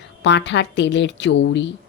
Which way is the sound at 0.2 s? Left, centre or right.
Left.